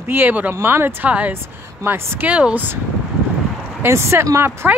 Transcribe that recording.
Be able to monetize my skills and set my price.